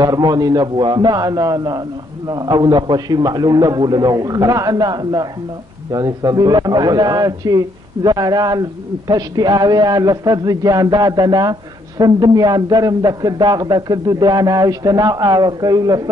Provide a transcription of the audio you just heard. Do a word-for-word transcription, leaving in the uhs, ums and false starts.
دەرمانی نەبووە؟ نا نا نا نا نا. ئەو نەخۆشی مەعلوم نەبوو لەناو خەڵک؟ نا نا نا نا. یعنی بلا معنى چی جاران تەشتی ئاوێیان لەسەر زگیان دادەنا، سندمیان گەرم دەکرد، داغ دەکرد و دەیان هاویشتە ناو ئاوەکەی و لەسەر.